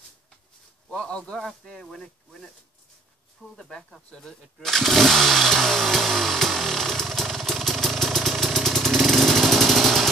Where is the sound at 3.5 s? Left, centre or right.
Centre.